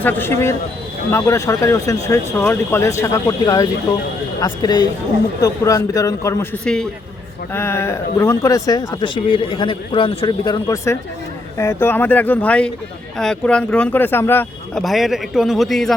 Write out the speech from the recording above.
ছাত্র শিবির মাগুরা সরকারি হোসেন শহীদ সোহরাওয়ার্দী কলেজ শাখা কর্তৃক আয়োজিত আজকের এই উন্মুক্ত কোরআন বিতরণ কর্মসূচি গ্রহণ করেছে ছাত্র শিবির। এখানে কোরআন শরীফ বিতরণ করছে। তো আমাদের একজন ভাই কোরআন গ্রহণ করেছে, আমরা ভাইয়ের একটু অনুভূতি।